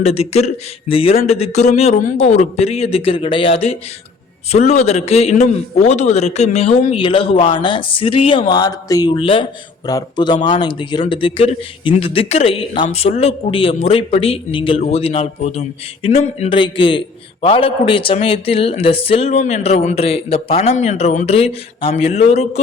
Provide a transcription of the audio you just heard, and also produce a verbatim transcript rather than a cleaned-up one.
திக்கர். இந்த இரண்டு திக்கருமே ரொம்ப ஒரு பெரிய திக்கர் கிடையாது. சொல்லுவதற்கு இன்னும் ஓதுவதற்கு மிகவும் இலகுவான சிறிய வார்த்தையுள்ள ஒரு அற்புதமான இந்த இரண்டு திக்கர். இந்த திக்கரை நாம் சொல்லக்கூடிய முறைப்படி நீங்கள் ஓதினால் போதும். இன்னும் இன்றைக்கு வாழக்கூடிய சமயத்தில் இந்த செல்வம் என்ற ஒன்று, இந்த பணம் என்ற ஒன்று நாம் எல்லோருக்கும்.